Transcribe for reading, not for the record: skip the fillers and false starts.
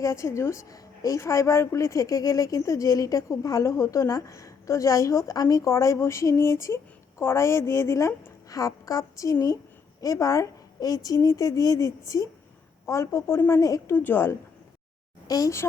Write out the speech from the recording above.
গেছে জুস। এই ফাইবারগুলি থেকে গেলে কিন্তু জেলিটা খুব ভালো হতো না। তো যাই হোক, আমি কড়াই বসিয়ে নিয়েছি। কড়াইয়ে দিয়ে দিলাম হাফ কাপ চিনি। এবার এই চিনিতে দিয়ে দিচ্ছি অল্প পরিমাণে একটু জল। এই।